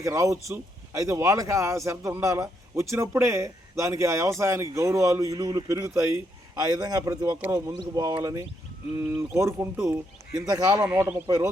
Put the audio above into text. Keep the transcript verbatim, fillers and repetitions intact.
రావచ్చు. అయితే వాళ్ళకి ఆ శ్రద్ధ ఉండాలా. వచ్చినప్పుడే దానికి ఆ వ్యవసాయానికి గౌరవాలు, విలువలు పెరుగుతాయి. ఆ విధంగా ప్రతి ఒక్కరూ ముందుకు పోవాలని కోరుకుంటూ ఇంతకాలం నూట ముప్పై రోజులు.